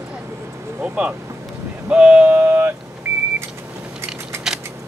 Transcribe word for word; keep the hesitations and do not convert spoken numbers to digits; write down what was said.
Hold on. Stand by.